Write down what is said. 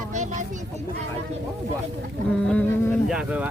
อืม สัญญาไปว่า